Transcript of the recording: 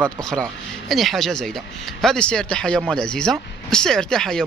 أخرى، يعني حاجة زايدة. هذه السعر تاعها يا مال عزيزه، السعر تاعها يا.